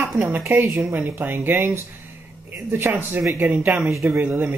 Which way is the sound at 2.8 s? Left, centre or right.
Right.